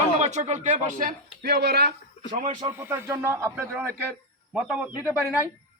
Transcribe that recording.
ধন্যবাদ সকলকে। বসেন প্রিয় ভাইরা, সময় স্বল্পতার জন্য আপনাদের অনেকের মতামত নিতে পারি নাই।